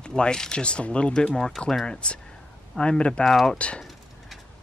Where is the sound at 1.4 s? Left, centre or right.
Centre.